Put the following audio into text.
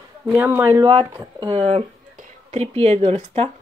Mi-am mai luat tripiedul ăsta.